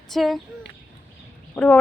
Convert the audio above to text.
ওরে বাবা।